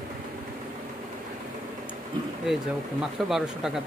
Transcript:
এই যে ওকে, মাত্র 1200 টাকা।